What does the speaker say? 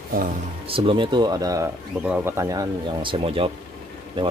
Sebelumnya itu ada beberapa pertanyaan yang saya mau jawab lewat.